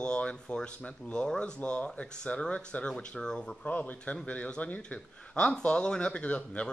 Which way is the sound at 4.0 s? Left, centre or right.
Left.